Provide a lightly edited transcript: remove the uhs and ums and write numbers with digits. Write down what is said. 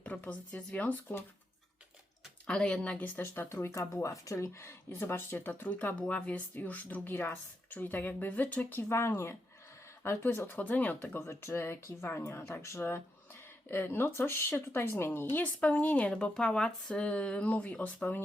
Propozycję związku, ale jednak jest też ta trójka buław, czyli zobaczcie, ta trójka buław jest już drugi raz, czyli tak jakby wyczekiwanie, ale tu jest odchodzenie od tego wyczekiwania, także no coś się tutaj zmieni. I jest spełnienie, no bo pałac mówi o spełnieniu.